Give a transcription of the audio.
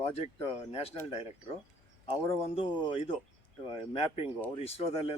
Project national ಡೈರೆಕ್ಟ್ರು. ಅವರ ಒಂದು ಇದು ಮ್ಯಾಪಿಂಗು, ಅವರು ಇಸ್ರೋದಲ್ಲೆಲ್ಲ.